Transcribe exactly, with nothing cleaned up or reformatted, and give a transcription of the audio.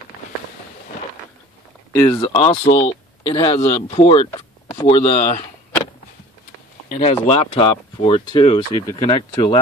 Is also, it has a port for the, it has a laptop for it too, so you can connect to a laptop.